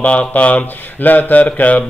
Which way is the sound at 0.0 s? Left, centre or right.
Left.